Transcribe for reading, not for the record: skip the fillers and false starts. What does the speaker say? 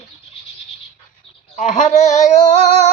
আহারে ও।